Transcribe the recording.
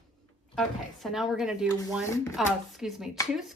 Okay, so now we're gonna do two.